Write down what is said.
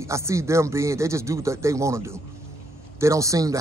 I see them being, they just do what they want to do. They don't seem to